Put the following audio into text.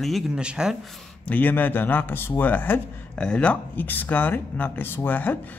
قلنا شحال هي؟ ماذا؟ ناقص واحد على x carré ناقص واحد.